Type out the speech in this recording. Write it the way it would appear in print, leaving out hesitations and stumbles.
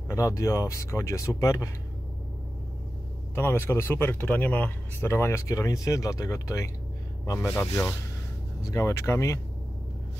Radio w Skodzie Superb. To mamy Skodę Superb, która nie ma sterowania z kierownicy, dlatego tutaj mamy radio z gałeczkami.